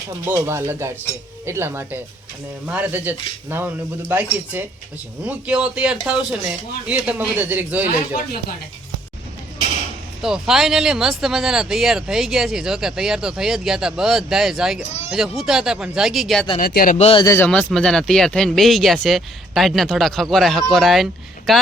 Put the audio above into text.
બહુ વાર લગાડશે એટલા માટે. અને મારે તો હજી નાવાનું ને બધું બાકી જ છે. પછી હું કેવો તૈયાર થાઉં છું ને એ તમે બધા જરીક જોઈ લેજો. તો ફાઇનલી મસ્ત મજાના તૈયાર થઈ ગયા છે. જો કે તૈયાર તો થઈ જ ગયા હતા બધાએ, જાગી હજી હુતા હતા પણ જાગી ગયા હતા ને અત્યારે બધા જ મસ્ત મજાના તૈયાર થઈને બેસી ગયા છે. ટાઈટના થોડા ખકોરાય હકોરાય.